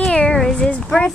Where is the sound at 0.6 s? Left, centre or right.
Left.